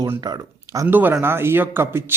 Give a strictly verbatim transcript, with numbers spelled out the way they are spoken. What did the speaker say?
ఉంటాడు. అందువలన ఈ యొక్క పిచ్చి.